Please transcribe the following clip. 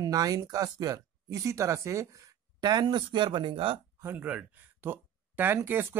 9 का स्क्वायर। इसी तरह से 10 स्क्वायर बनेगा 100। तो 10 के स्क्वायर।